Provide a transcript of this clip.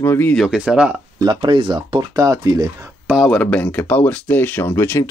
Video che sarà la presa portatile Powerbank Power Station 200.